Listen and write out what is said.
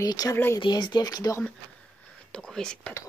Les caves là, il y a des SDF qui dorment. Donc on va essayer de pas trop.